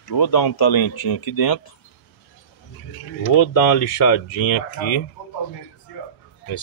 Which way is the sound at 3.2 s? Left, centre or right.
Left.